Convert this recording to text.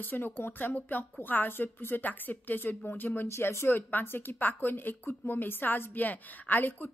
Okontrer, mo pe ankouraz zot pou zot aksepte zot Bondie. Mo dir zot, bann seki pa konn ekout mo mesaz bien, al ekout.